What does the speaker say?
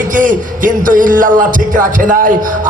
ঠিকই, কিন্তু ইল্লাল্লাহ ঠিক রাখে নাই।